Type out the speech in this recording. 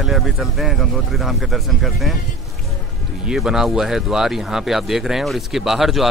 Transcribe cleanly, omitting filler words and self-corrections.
चलिए अभी चलते हैं गंगोत्री धाम के दर्शन करते हैं। तो ये बना हुआ है द्वार, यहाँ पे आप देख रहे हैं, और इसके बाहर जो।